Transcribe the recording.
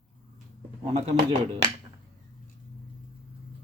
ഉണക്കമുന്തിരി ഇടുക.